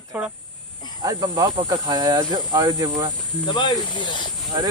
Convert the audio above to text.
थोड़ा। आज बम्बाव पक्का खाया है आज, आज बुआ। अरे।